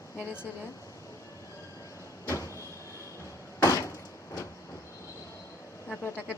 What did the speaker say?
নেড়ে চেড়ে। তারপর এটাকে।